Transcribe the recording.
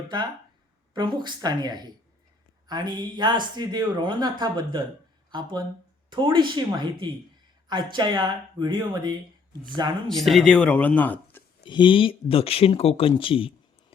देवता प्रमुख स्थानी आहे आणि या श्रीदेव रवळनाथाबद्दल आपण थोडीशी माहिती आजच्या या व्हिडिओमध्ये जाणून घेणार. श्रीदेव रवळनाथ ही दक्षिण कोकणची.